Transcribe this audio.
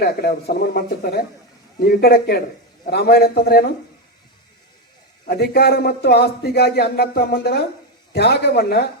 ಆ ಕಡೆ ಅವ್ರು ಸನ್ಮಾನ ಮಾಡ್ತಿರ್ತಾರೆ, ನೀವು ಈ ಕಡೆ ಕೇಳ್ರಿ. ರಾಮಾಯಣ ಅಂತಂದ್ರೆ ಏನು? ಅಧಿಕಾರ ಮತ್ತು ಆಸ್ತಿಗಾಗಿ ಅಣ್ಣ ತಮ್ಮಂದಿರ ತ್ಯಾಗವನ್ನ.